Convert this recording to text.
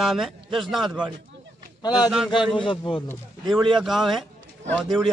नाम है जसनाथ बाड़ी। देवलिया गांव है और देवलिया।